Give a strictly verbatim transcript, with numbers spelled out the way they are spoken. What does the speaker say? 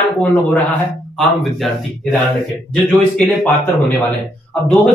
कौन हो रहा है? आम विद्यार्थी, ध्यान रखें जो जो इसके लिए पात्र होने वाले हैं। अब दो।